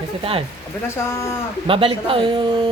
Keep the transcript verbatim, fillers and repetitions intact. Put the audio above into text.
Nasa taas. Abi nasa... Mabalik pa o.